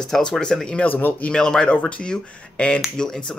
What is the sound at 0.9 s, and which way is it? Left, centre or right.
Speech, left.